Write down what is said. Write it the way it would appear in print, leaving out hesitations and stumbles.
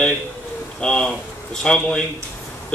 It was humbling.